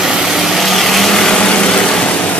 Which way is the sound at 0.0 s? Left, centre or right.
Centre.